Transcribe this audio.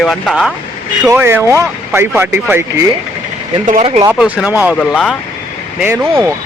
అంట. షో ఏమో 5:45కి. ఇంతవరకు లోపల సినిమా వదల్లా. నేను.